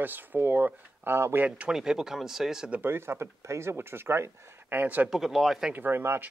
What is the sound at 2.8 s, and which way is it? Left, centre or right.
Speech, right.